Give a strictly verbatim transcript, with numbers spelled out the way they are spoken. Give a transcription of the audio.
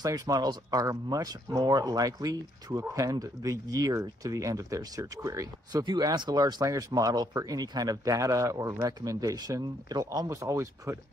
Language models are much more likely to append the year to the end of their search query. So if you ask a large language model for any kind of data or recommendation, it'll almost always put